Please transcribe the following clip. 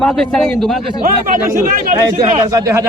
মাছ দিচ্ছে না কিন্তু, মাছ দিচ্ছে না। এই 2000, 2000।